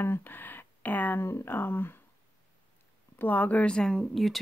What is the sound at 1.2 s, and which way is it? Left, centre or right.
Speech, left.